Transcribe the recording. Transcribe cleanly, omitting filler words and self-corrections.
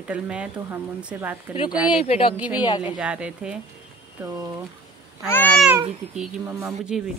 में, तो हम उनसे बात करने जा रहे थे, उनसे मिलने जा रहे थे। तो अयान ने जिद की कि मम्मा मुझे भी।